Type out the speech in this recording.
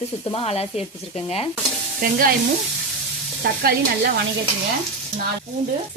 சுத்தமாக அலாசி எடுத்து வச்சிருக்கேங்க. வெங்காயமும் தக்காளியும் நல்லா வணங்கியாச்சுங்க. 4 பூண்டு.